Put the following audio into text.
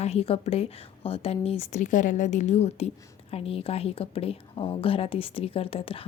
काही कपडे त्यांनी इस्त्री करायला दिली होती आणि काही कपडे घरात इस्त्री करतात.